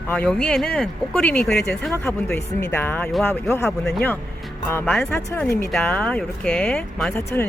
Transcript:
요 위에는 꽃그림이 그려진 사각 화분도 있습니다. 요 화분은요, 14,000원입니다. 요렇게 14,000원.